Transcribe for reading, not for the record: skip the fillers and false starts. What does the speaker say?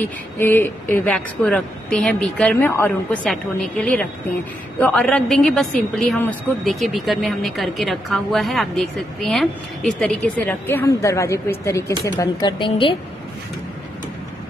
Wax को रखते हैं बीकर में और उनको सेट होने के लिए रखते हैं और रख देंगे। बस सिंपली हम उसको देखिए बीकर में हमने करके रखा हुआ है, आप देख सकते हैं। इस तरीके से रख के हम दरवाजे को इस तरीके से बंद कर देंगे।